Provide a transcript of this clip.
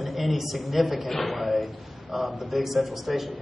In any significant way the big central station.